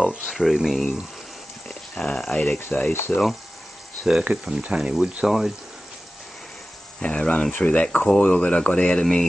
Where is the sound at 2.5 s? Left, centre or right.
Centre.